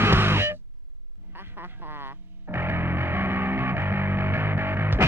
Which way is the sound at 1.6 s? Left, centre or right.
Right.